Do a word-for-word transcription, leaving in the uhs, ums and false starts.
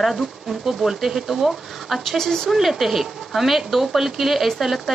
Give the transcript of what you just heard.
दुख उनको बोलते हैं तो वो अच्छे से सुन लेते हैं। हमें दो पल के लिए ऐसा लगता है।